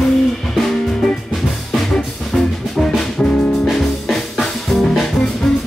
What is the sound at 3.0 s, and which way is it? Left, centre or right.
Music, centre.